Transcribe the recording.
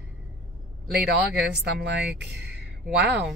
Late August, I'm like, wow.